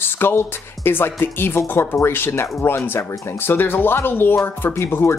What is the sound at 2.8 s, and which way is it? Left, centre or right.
Speech, left.